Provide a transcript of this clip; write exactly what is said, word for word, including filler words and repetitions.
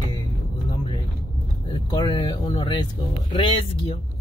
Un hombre corre uno riesgo, riesgo.